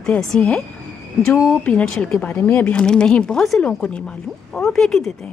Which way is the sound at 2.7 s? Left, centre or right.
Centre.